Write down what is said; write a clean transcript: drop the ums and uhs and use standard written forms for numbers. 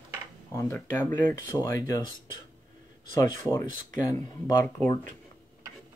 On the tablet. So I just search for scan barcode.